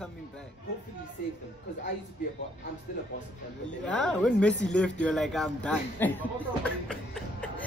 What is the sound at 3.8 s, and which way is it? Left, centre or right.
Speech, centre.